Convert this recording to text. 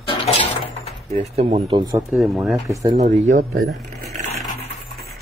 Mira este montonzote de monedas que está en la orillota, mira.